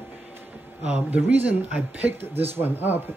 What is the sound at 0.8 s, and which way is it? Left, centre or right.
Speech, right.